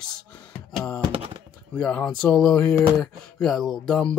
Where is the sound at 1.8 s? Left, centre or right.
Centre.